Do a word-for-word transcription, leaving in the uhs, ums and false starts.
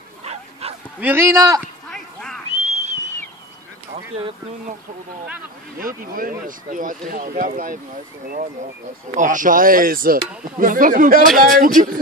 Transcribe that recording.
Verena! Macht ihr jetzt nun noch oder? Nee, die wollen nicht. Die wollen nicht fair bleiben, weißt du. Ach, scheiße. Was ist das für ein Quatsch?